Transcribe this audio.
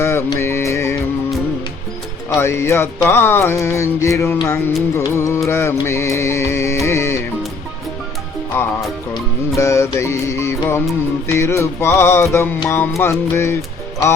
ஐயா தாங்கிடும் நங்கூரமே. ஆட்கொண்ட தெய்வம் திருப்பாதம் அமர்ந்து.